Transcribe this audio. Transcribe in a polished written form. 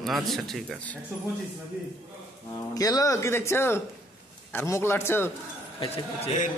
আচ্ছা ঠিক আছে। 125 নাকি? কেলো কি দেখছো আর মুখ লাটছো? আচ্ছা।